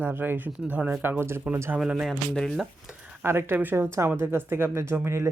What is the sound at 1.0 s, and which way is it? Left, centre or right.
Speech, right.